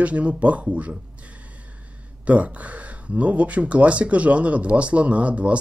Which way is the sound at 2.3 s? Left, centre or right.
Right.